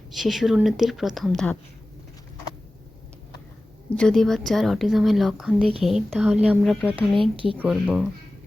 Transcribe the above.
শিশুর উন্নতির প্রথম ধাপ। যদি বাচ্চার অটিজমের লক্ষণ দেখি, তাহলে আমরা প্রথমে কি করব?